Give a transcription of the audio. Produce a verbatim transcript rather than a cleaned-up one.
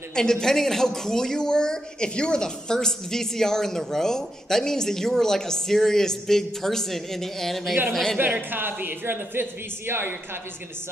And depending on how cool you were, if you were the first V C R in the row, that means that you were like a serious big person in the anime You got a much fandom. better copy. If you're on the fifth V C R, your copy's gonna suck.